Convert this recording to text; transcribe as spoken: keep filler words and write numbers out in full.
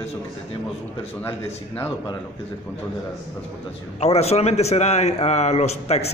Eso que tenemos un personal designado para lo que es el control de la transportación. Ahora, solamente será a los taxistas.